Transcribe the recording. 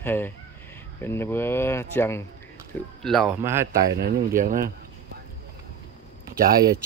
Benx ninh mbuo ziangh lauh maiv haih daic naaiv nyungc ndiangx naaiv. Jaaix yaac.